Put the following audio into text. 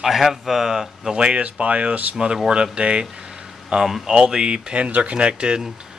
I have the latest BIOS motherboard update. All the pins are connected.